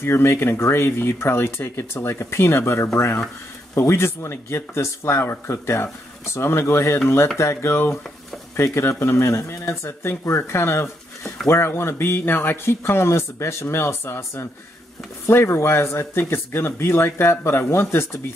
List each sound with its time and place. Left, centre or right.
0.0 s speech: left